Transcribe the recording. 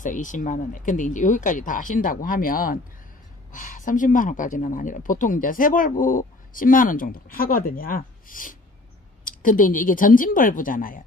20만원에. 근데 이제 여기까지 다 하신다고 하면 30만원까지는 아니라 보통 이제 세 벌브 10만원 정도 하거든요. 근데 이제 이게 전진 벌브잖아요.